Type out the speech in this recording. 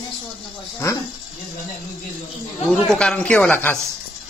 लुरुको कारण के होला खास?